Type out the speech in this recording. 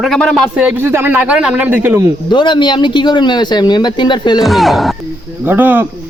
ঘটক আমার মারছে, এই বিষয়ে আপনি না করেন, আপনি আমি দেখে লমু। দৌড় আমি, আপনি কি করবেন মেম্বার সাহেব? মেম্বার তিনবার ফেল হবে মেম্বার। ঘটক।